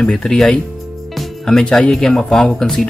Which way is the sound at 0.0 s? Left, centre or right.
Centre.